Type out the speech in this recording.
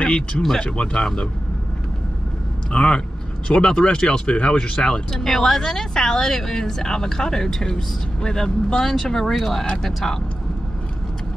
Eat too much at one time, though. All right. So what about the rest of y'all's food? How was your salad? It wasn't a salad. It was avocado toast with a bunch of arugula at the top.